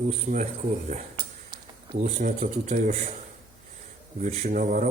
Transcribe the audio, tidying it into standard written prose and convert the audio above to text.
Ósme, kurde. Ósme to tutaj już wyczynowa.